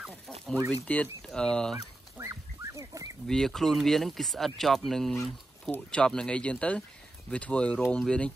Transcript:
មួយវិញទៀតវាខ្លួនវានឹងគឺស្អិតជាប់នឹងភក់ជាប់នឹងអីចឹងទៅវាធ្វើឲ្យរោមវានឹង។